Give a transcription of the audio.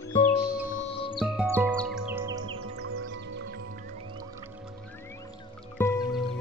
(no speech)